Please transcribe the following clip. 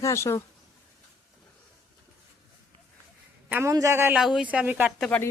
আসো, এমন জায়গায় লাউ হয়েছে আমি কাটতে পারি।